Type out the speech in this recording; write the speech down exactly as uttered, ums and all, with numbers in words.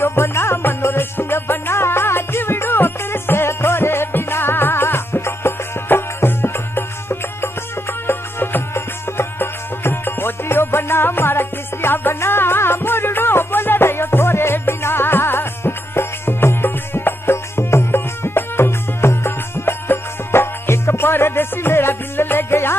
बना मनोरसिया बना जीवड़ो तरसे थोरे बिना। ओदियो बना मारा किसिया बना मुरडो बोल रयो थोरे बिना। एक परदेसी मेरा दिल ले गया।